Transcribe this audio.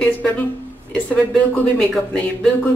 Face पे अभी इस समय बिल्कुल भी मेकअप नहीं है, बिल्कुल।